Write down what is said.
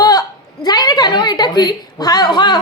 জানি না কেন এটা কি।